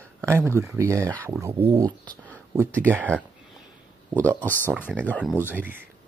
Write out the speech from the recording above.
عامل الرياح والهبوط واتجاهها، وده أثر في نجاحه المذهل.